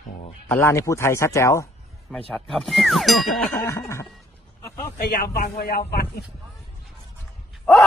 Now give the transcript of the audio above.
โอ้ปันล่านี่พูดไทยชัดแจ๋ว ไม่ชัดครับ พยายามฟังพยายามฟัง。